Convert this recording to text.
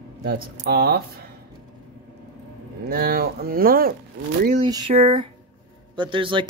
That's off. Now, I'm not really sure, but there's like